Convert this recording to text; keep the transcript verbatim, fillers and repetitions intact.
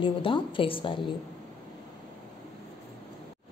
தான் face value.